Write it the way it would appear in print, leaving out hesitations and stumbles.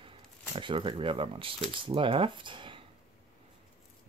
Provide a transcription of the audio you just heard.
Actually, look like we have that much space left.